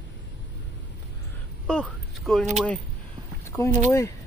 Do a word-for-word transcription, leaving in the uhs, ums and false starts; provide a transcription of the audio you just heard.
Oh, it's going away. It's going away.